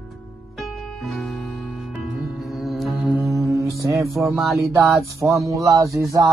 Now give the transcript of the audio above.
Sem formalidades, fórmulas exatas.